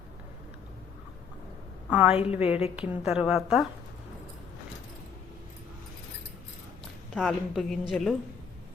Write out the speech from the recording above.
Oil వేడెక్కిన తర్వాత తాలింపు గింజలు.